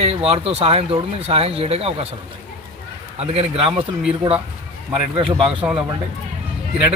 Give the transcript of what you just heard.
వారితో సహాయం తోడు మీకు సహాయం చేయడానికి అవకాశాలు ఉంటాయి. అందుకని గ్రామస్తులు మీరు కూడా మా రెడ్ క్రాస్లో భాగస్వాములు అవ్వండి. ఈ రెడ్